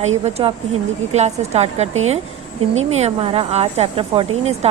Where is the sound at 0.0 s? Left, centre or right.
Right.